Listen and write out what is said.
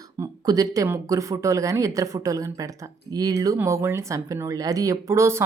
కుదిరితే ముగ్గురు ఫోటోలు కానీ ఇద్దరు ఫోటోలు కానీ పెడతా. వీళ్ళు మొగుళ్ళని చంపినోళ్ళు. అది ఎప్పుడో.